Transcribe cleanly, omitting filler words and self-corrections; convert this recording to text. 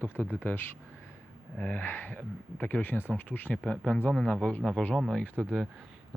To wtedy też takie rośliny są sztucznie pędzone, nawożone i wtedy